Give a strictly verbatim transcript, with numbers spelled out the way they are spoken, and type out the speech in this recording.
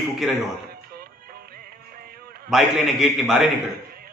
ફૂંકી રહ્યો હતો. બાઇક લઈને ગેટની બહાર નીકળ્યો.